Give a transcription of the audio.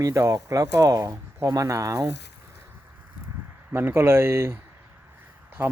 มีดอกแล้วก็พอมาหนาว มันก็เลย ทำ